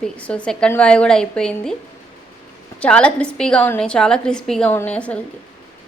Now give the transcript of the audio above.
So second వాయి కూడా అయిపోయింది. చాలా క్రిస్పీగా ఉన్నాయి, చాలా క్రిస్పీగా ఉన్నాయి అసలు.